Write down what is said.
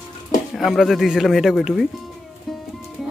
আমরা যে দিয়েছিলাম এটা কই টুপি?